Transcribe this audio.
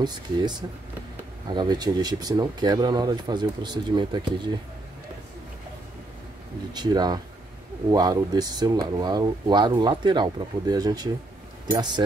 Esqueça, a gavetinha de chips não quebra na hora de fazer o procedimento aqui de tirar o aro desse celular, o aro lateral, para poder a gente ter acesso.